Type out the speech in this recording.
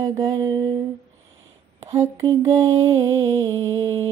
अगर थक गए।